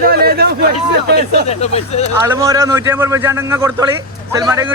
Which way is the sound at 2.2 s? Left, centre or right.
Centre.